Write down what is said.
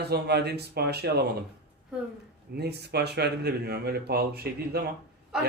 En son verdiğim siparişi alamadım. Ne sipariş verdiğimi de bilmiyorum. Öyle pahalı bir şey değildi ama.